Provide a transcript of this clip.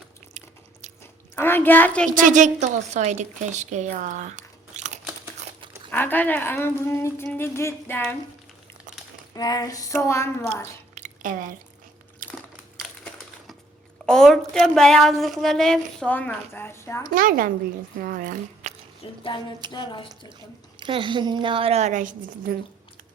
Ama gerçekten İçecek de olsaydık keşke ya. Arkadaşlar, ama bunun içinde cidden yani soğan var. Evet. Orta beyazlıkları hep soğan arkadaşlar. Nereden biliyorsun Orhan? İnternette araştırdım. Ne ara araştırdın?